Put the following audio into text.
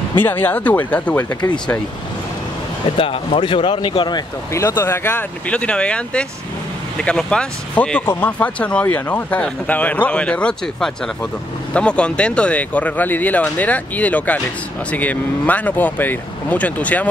Mira, mira, date vuelta, date vuelta. ¿Qué dice ahí? Está Mauricio Obrador, Nico Armesto, pilotos de acá, pilotos y navegantes de Carlos Paz. Fotos con más facha no había, ¿no? Está bueno, está bueno. Un derroche de facha la foto. Estamos contentos de correr Rally 10 la bandera y de locales, así que más no podemos pedir. Con mucho entusiasmo.